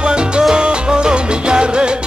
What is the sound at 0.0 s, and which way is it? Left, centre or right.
Salsa music, right.